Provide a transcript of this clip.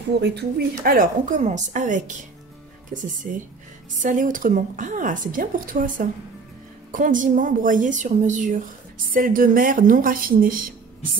Pour et tout, oui. Alors, on commence avec... Qu'est-ce que c'est? Salé autrement. Ah, c'est bien pour toi, ça. Condiment broyé sur mesure. Sel de mer non raffiné.